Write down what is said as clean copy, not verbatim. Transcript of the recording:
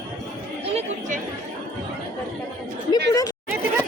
तुम्ही कुठचे? मी पुढे.